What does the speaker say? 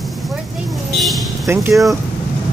Birthday niyo. Thank you.